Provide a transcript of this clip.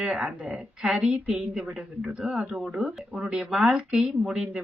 அந்த கரி தேய்ந்து விடுகின்றதோ அதோடு உன்னுடைய வாழ்க்கை முடிந்து.